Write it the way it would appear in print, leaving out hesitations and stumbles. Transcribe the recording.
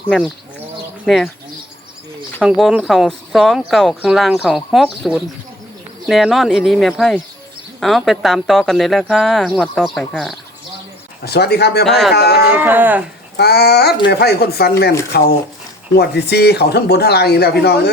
แม่นเนี่ย ข้างบนเขา29ข้างล่างเขา60แน่นอนอีหลีแม่ไพ่เอาไปตามต่อกันเลยแล้วค่ะงวดต่อไปค่ะ สวัสดีครับแม่ไพ่ครับ สวัสดีค่ะ ครับแม่ไพ่คนฟันแม่นเขางวดที่สี่เขาทั้งบนทั้งล่างอีกแล้วพี่น้องเอ้ย